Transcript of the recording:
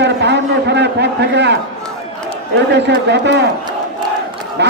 52 সনের পর থেকে এই দেশে যত।